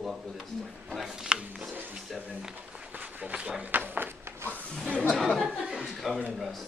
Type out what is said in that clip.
Up with his like 1967 Volkswagen Bug. No top, it's covered in rust.